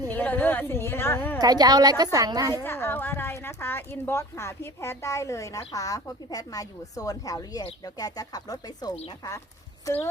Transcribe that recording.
หนีเลยเด้อทีนี้แล้ว ใครจะเอาอะไรก็สั่งนะ ใครจะเอาอะไรนะคะ inbox หาพี่แพทได้เลยนะคะ เพราะพี่แพทมาอยู่โซนแถวเลียสเดี๋ยวแกจะขับรถไปส่งนะคะ ซื้อ